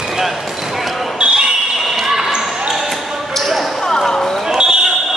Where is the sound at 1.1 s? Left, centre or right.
Right.